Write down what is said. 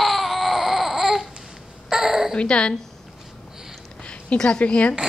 Are we done? Can you clap your hands?